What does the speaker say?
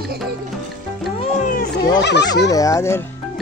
Go to see the other.